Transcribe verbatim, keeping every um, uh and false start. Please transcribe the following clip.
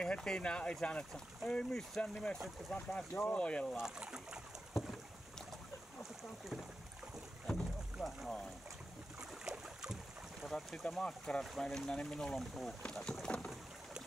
Heti nämä isännät sanoo, ei missään nimessä, että saa päästä suojellaan heti. No. Otat siitä makkarat meille, niin minulla on puhtaat.